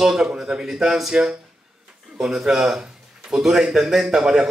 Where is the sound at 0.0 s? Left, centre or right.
Centre.